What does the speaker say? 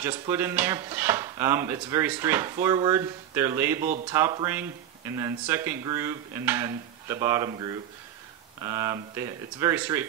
Just put in there. It's very straightforward. They're labeled top ring and then second groove and then the bottom groove. It's very straightforward.